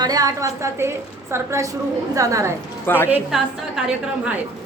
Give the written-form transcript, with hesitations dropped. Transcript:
8:30 वाजता ते सरप्राईज सुरू होऊन जाणार आहे. ते एक तासचा कार्यक्रम आहे.